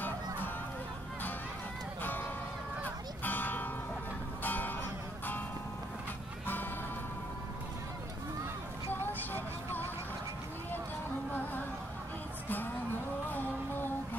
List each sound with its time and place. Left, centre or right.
2.0 s music: left
3.3 s music: left
6.4 s music: left
13.3 s music: left